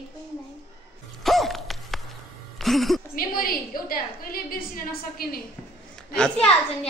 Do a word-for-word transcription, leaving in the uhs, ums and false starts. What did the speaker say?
Memory एउटा कहिले बिर्सिन नसकिने। बिर्सिहाल्छ नि।